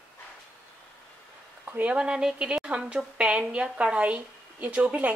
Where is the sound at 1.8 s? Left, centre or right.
Centre.